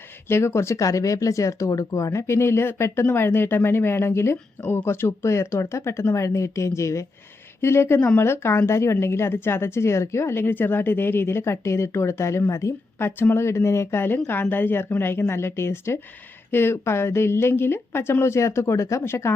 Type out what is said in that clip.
ഇതിലേക്ക് കുറച്ച് കറിവേപ്പില ചേർത്ത് കൊടുക്കുവാണ്. പിന്നെ ഇതിൽ പെട്ടെന്ന് വഴന്ന് കിട്ടാൻ വേണ്ടി വേണമെങ്കിൽ കുറച്ച് ഉപ്പ് ചേർത്ത് കൊടുത്താൽ പെട്ടെന്ന് വഴന്ന് കിട്ടുകയും ചെയ്യുവേ. ഇതിലേക്ക് നമ്മൾ കാന്താരി ഉണ്ടെങ്കിൽ അത് ചതച്ച് ചേർക്കുകയോ അല്ലെങ്കിൽ ചെറുതായിട്ട് ഇതേ രീതിയിൽ കട്ട് ചെയ്തിട്ട് കൊടുത്താലും മതി. പച്ചമുളക് ഇടുന്നതിനേക്കാളും കാന്താരി ചേർക്കുമ്പോഴായിരിക്കും നല്ല ടേസ്റ്റ്. ഇതില്ലെങ്കിൽ പച്ചമുളക് ചേർത്ത് കൊടുക്കാം. പക്ഷേ.